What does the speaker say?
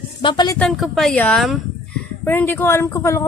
Papalitan ko pa yan. Pero hindi ko alam kung kailan ko.